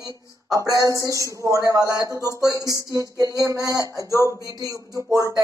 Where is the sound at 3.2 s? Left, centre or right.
Left.